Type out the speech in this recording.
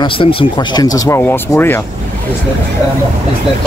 Ask them some questions as well whilst we're here. Is that.